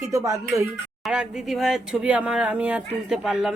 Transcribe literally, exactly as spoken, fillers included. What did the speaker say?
তো বাঁধলই। আর এক দিদি ভাইয়ের ছবি আমার আমি আর তুলতে পারলাম।